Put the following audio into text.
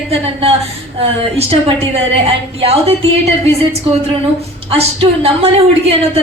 ಅಂತ ನನ್ನ ಇಷ್ಟಪಟ್ಟಿದ್ದಾರೆ. ಆ್ಯಂಡ್ ಯಾವುದೇ ಥಿಯೇಟರ್ ವಿಸಿಟ್ಸ್ಗೆ ಹೋದ್ರೂ ಅಷ್ಟು ನಮ್ಮನೆ ಹುಡುಗಿ ಅನ್ನೋ ಥರ.